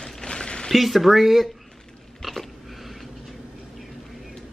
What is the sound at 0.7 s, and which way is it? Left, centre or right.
Speech, centre.